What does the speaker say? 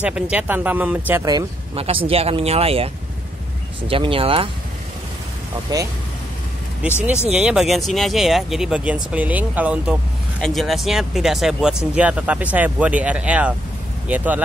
Saya pencet tanpa memencet rem, maka senja akan menyala ya. Senja menyala. Oke. Di sini senjanya bagian sini aja ya. Jadi bagian sekeliling. Kalau untuk Angel S-nya tidak saya buat senja, tetapi saya buat DRL, yaitu adalah